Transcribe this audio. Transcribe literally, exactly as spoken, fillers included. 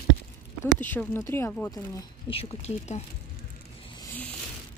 Тут еще внутри, а вот они, еще какие-то.